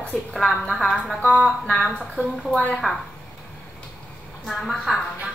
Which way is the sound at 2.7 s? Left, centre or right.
Centre.